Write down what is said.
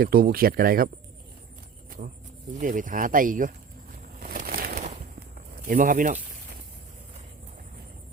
จากตัวบุเขียดกันไรครับ เอานี่เดี๋ยวไปหาไตอีกอยู่ เห็นไหมครับพี่น้อง